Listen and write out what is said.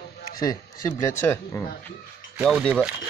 ꯁꯤ ꯕ꯭ꯂꯦꯗꯁꯦ ꯌꯥꯎꯗꯦꯕ꯫